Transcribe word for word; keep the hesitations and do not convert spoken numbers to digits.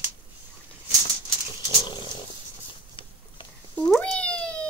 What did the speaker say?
Whee!